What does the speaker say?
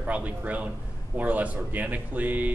Probably grown more or less organically.